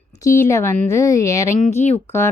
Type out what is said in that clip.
கீழே வந்து இறங்கி உட்கார.